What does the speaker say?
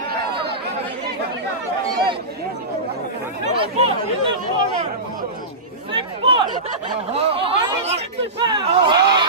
6 foot in this corner. 6 foot. 160 pounds.